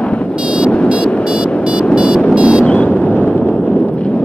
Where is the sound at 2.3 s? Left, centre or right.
Right.